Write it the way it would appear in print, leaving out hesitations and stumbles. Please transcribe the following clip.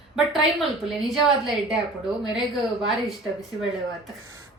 But try ಮಲ್ಪುಲೆ, ನಿಜವಾದ್ಲ ಎಡ್ಡೆ ಆಪುಂಡು. ಮೆರೆಗ್ ಬಾರಿ ಇಷ್ಟ ಬಿಸಿಬೇಳೆ ಬಾತ್.